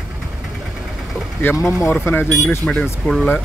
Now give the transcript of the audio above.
MM orphanage English medium സ്കൂളിലെ.